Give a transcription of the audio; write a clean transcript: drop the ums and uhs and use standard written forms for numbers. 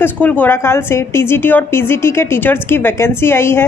School गोराखाल से TGT और PGT के टीचर्स की वैकेंसी आई है।